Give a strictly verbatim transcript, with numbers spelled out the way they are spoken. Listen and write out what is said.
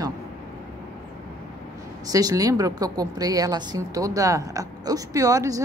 ó. Vocês lembram que eu comprei ela assim toda... Os piores.